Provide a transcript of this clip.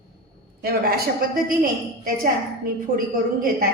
हे बघा, अशा पद्धतीने त्याच्या मी फोडी करून घेत आहे.